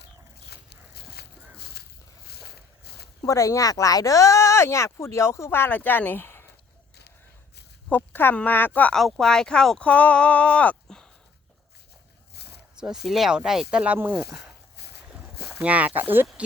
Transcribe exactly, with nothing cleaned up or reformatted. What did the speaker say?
บ่ได้ยากหลายเด้อยากผู้เดียวคือว่าละจ้านี่ พบค่ำมาก็เอาควายเข้าคอก ส่วนสิแล้วได้แต่ละมือ หญ้าก็อึด